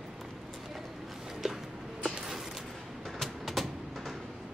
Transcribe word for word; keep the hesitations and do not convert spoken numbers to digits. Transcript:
(no speech)